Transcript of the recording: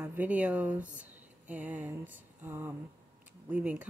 Videos and leaving